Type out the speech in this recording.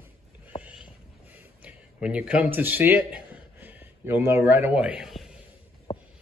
When you come to see it, you'll know right away.